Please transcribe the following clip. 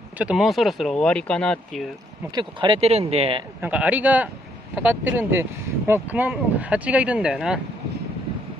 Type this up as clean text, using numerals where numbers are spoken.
ちょっともうそろそろ終わりかなっていう、もう結構枯れてるんで、なんかアリがたかってるんで、まあ、蜂がいるんだよな。